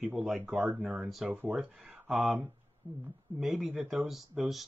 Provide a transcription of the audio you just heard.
People like Gardner and so forth. Maybe that those